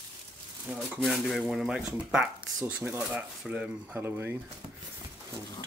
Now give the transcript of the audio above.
That'll come in handy when we want to make some bats or something like that for Halloween.